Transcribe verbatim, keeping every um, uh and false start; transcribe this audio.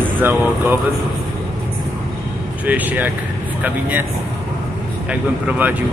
Załogowym. Czuję się jak w kabinie, jakbym prowadził.